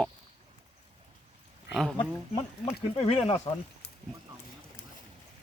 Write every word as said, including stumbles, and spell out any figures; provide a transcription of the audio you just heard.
มันมันมันขึ้นไปวิเลยนะสอน